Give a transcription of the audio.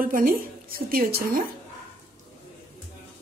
Role பண்ணி சுற்றி வச்சுருங்க.